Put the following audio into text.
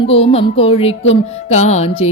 குங்குமம் கொழிக்கும் காஞ்சி.